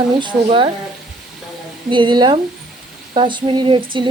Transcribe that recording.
আমি সুগার দিয়ে দিলাম, কাশ্মীরি রেড চিলি।